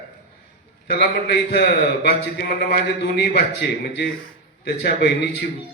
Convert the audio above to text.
त्याला म्हटलं इथं बाच्चे, ते म्हटलं माझे दोन्ही बाच्चे, म्हणजे त्याच्या बहिणीची.